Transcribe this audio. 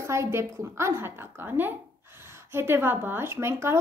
Երեխայի դեպքում անհատական է, հետևաբար մենք կարող